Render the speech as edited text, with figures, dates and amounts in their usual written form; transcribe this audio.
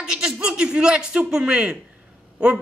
Get this book if you like Superman. Or